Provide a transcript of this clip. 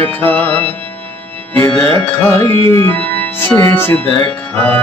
দেখা, এ দেখাই শেষ দেখা।